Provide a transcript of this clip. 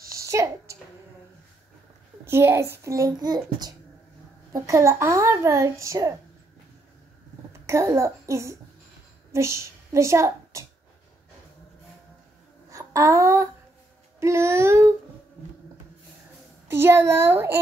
Shirt. Yes, feeling good. The color of her shirt. The color is the shirt. Are blue, yellow,